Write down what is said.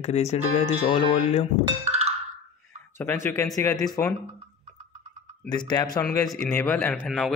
Increase it guys this all volume. So friends, you can see guys this phone, this tap sound guys enable, and now.